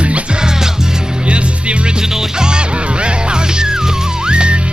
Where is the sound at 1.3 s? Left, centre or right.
Right.